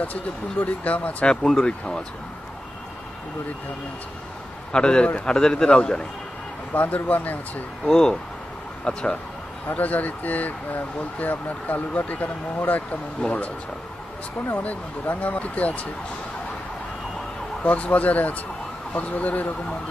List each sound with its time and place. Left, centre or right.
0.0 s speech: left
1.3 s a man's voice: centre
4.7 s a man's voice: centre
6.7 s speech: left
7.8 s a man's voice: centre
9.7 s speech: left
14.5 s speech: left
17.6 s speech: left